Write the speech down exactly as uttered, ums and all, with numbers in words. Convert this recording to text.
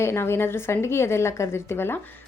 ನಾವೇನಾದರೂ ಸಂಡಿಗೆ ಅದೆಲ್ಲ ಕರೆದಿರ್ತೀವಲ್ಲ.